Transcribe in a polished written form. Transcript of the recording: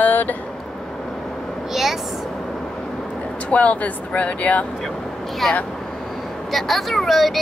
Road. Yes. 12 is the road, yeah. Yep. Yeah. The other road.